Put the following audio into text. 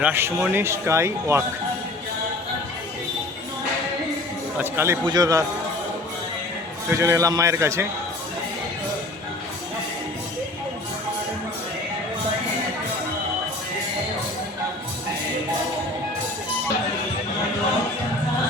Rashmoni sky walk. আজ কালী পুজোর রাত, সেই জন্য এলাম মায়ের কাছে।